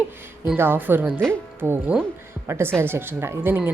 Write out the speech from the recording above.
இந்த ஆஃபர் வந்து போகும். பட்டு சாரி செக்ஷனில் இதை நீங்கள்.